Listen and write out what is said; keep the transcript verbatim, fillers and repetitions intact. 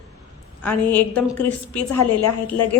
आणि एकदम क्रिस्पी झालेले आहेत लगेच.